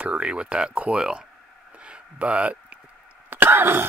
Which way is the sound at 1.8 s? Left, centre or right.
Right.